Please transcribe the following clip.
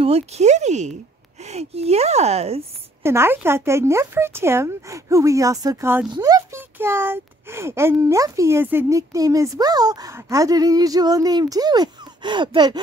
A kitty. Yes. And I thought that Nefertem, who we also call Neffy Cat, and Neffy is a nickname as well, had an unusual name too. But